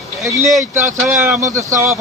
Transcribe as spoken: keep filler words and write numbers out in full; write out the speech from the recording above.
এগুলি তাছাড়া আর আমাদের চাওয়া।